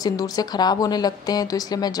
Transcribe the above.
सिंदूर से ख़राब होने लगते हैं, तो इसलिए मैं।